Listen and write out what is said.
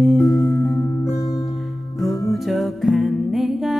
부족한 내가.